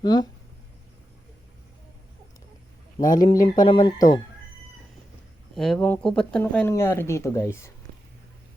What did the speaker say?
Hmm? Nalimlim pa naman to. Ewan ko ba't ano kaya nangyari dito, guys.